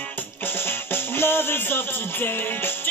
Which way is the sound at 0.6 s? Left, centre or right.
Left.